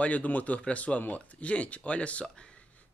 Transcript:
Óleo do motor para sua moto. Gente, olha só.